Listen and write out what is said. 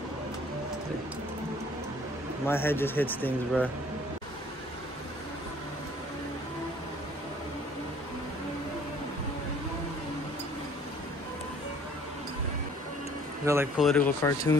My head just hits things, bro. Got like political cartoons.